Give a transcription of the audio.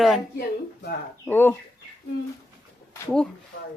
โอ้ โอ้